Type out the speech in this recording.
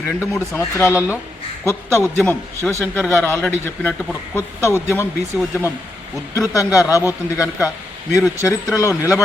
2-3 సంవత్సరాలలో కొత్త ఉద్యమం, శివశంకర్ గారు ఆల్రెడీ చెప్పినట్టు ఇప్పుడు కొత్త ఉద్యమం, బీసీ ఉద్యమం ఉధృతంగా రాబోతుంది కనుక మీరు చరిత్రలో.